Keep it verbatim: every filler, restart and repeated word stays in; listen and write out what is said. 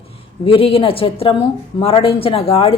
విరిగిన ఛత్రము, మరణించిన గాడి.